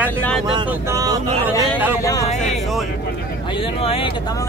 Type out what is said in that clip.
Ayúdenos ahí, que estamos.